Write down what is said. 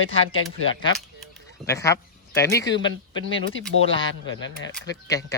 ยทานแกงเผือกครับ นะครับ แต่นี่คือมันเป็นเมนูที่โบราณกว่านั้นฮะเรียกแกงกะ